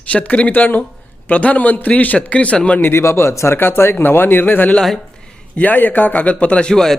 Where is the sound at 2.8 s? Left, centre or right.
Left.